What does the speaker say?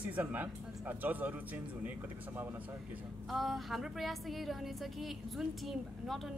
सिजनमा जजहरू चेन्ज हुने कतिको सम्भावना छ, के छ? हाम्रो प्रयास त यही रहनेछ कि जुन टिम not.